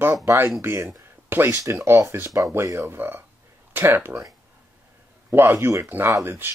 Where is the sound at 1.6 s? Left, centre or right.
Right.